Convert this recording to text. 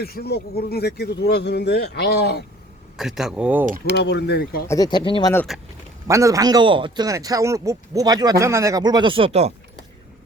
술 먹고 그러는 새끼도 돌아서는데 아 그렇다고. 돌아버린다니까. 아저 대표님 만나서 반가워. 어쨌간에 차 오늘 뭐 봐주러 왔잖아. 내가 뭘 봐줬어 또.